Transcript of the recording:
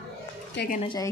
क्या कहना चाहेंगे?